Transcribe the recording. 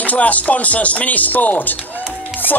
To our sponsors, Minisport.